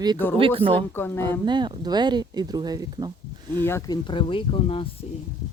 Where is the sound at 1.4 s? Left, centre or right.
Centre.